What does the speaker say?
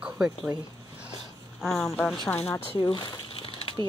Quickly. But I'm trying not to be